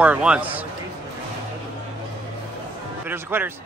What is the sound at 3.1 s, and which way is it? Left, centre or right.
Speech, centre.